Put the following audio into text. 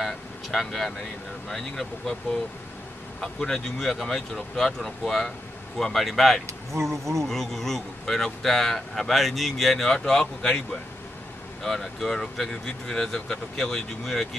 Kuchanga na nini. Na mara nyingi inapokuwepo hakuna jumuiya kama hicho, unakuta watu wanakuwa kuwa mbalimbali, Vululu vululu. Vurugu vurugu. Kwa hiyo unakuta habari nyingi, yani watu hawako karibu yani. Naona kwa unakuta vitu vinaweza vikatokea kwenye jumuiya, lakini.